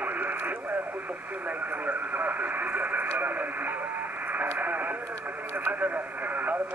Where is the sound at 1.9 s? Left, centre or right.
Right.